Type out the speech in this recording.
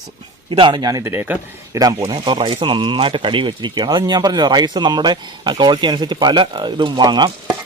ഇതാണ് ഞാൻ ഇതിലേക്ക് ഇടാൻ പോകുന്നത്. അപ്പോൾ റൈസ് നന്നായിട്ട് കഴുകി വെച്ചിരിക്കുകയാണ്. അത് ഞാൻ പറഞ്ഞില്ല, റൈസ് നമ്മുടെ ക്വാളിറ്റി അനുസരിച്ച് പല ഇതും വാങ്ങാം.